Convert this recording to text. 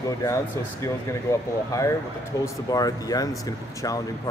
Go down, so skill is going to go up a little higher with the toes to bar at the end. It's going to be the challenging part.